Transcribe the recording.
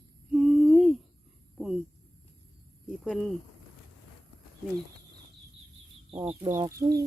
เฮ้ย ปุ่น ที่เพิ่น นี่ ออกดอก อุ